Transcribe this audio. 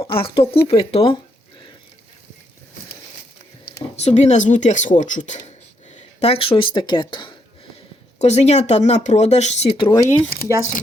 А хто купить, то собі назвуть, як схочуть. Так, щось таке то. Козенята на продаж, всі троє. Я собі.